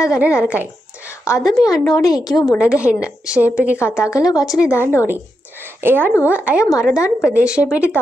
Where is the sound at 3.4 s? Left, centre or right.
Centre.